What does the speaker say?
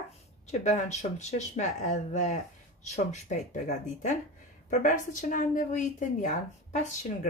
që bëhen shumë të shijshme edhe shumë shpejt përgatiten. Përbërësit që na nevojiten janë 500 g.